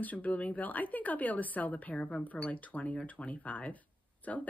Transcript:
From Bloomingville. I think I'll be able to sell the pair of them for like 20 or 25. So